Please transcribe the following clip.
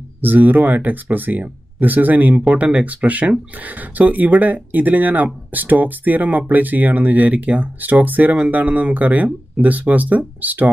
Zero ആയിട്ട് express ചെയ്യാം. This is an important expression. So ഇവിടെ ഇതിൽ ഞാൻ Stokes theorem apply ചെയ്യുകയാണെന്ന് വിചാരിക്കുക. സ്റ്റോക്സ് തിയറം എന്താണെന്ന് നമുക്കറിയാം. This was the